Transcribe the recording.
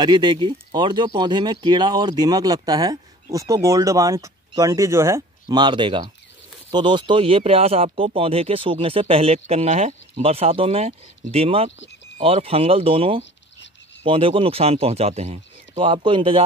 हरी देगी और जो पौधे में कीड़ा और दीमक लगता है उसको गोल्ड बांड 20 जो है मार देगा। तो दोस्तों ये प्रयास आपको पौधे के सूखने से पहले करना है। बरसातों में दीमक और फंगल दोनों पौधे को नुकसान पहुंचाते हैं, तो आपको इंतजार।